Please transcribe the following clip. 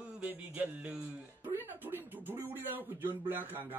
Baby girl. Tuliwulirayo ku John Black nga.